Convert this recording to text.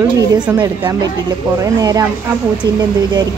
വീഡിയോസൊന്നും എടുക്കാൻ പറ്റിയില്ല. കുറേ നേരം ആ പൂച്ചേന്റെ എന്ത് വിചാരിക്കും.